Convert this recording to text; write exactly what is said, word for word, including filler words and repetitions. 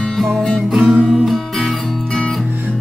On blue.